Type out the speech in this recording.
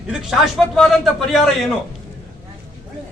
ಇದಕ್ಕೆ ಶಾಶ್ವತವಾದಂತ ಪರಿಹಾರ ಏನು?